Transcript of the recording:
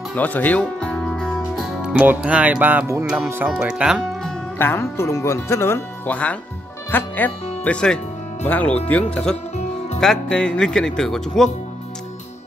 Nó sở hữu 1 2 3 4 5 6 7 8 8 tụ đồng nguồn rất lớn của hãng HSBC, một hãng nổi tiếng sản xuất các cái linh kiện điện tử của Trung Quốc.